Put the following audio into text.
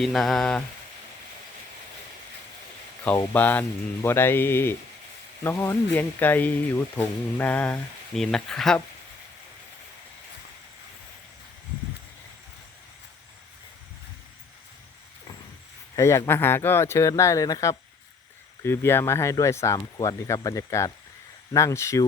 นา เข้าบ้านบ่ได้ นอนเลี้ยงไก่อยู่ทุ่งนา นี่นะครับ ใครอยากมาหาก็เชิญได้เลยนะครับ ถือเบียร์มาให้ด้วย 3 ขวดนี่ครับ บรรยากาศนั่งชิล